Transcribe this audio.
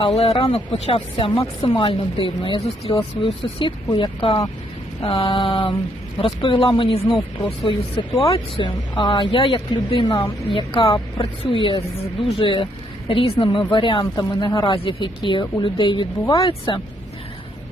Але ранок почався максимально дивно. Я зустріла свою сусідку, яка розповіла мені знов про свою ситуацію. А я, як людина, яка працює з дуже різними варіантами негараздів, які у людей відбуваються,